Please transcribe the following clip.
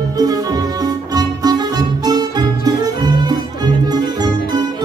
(no speech)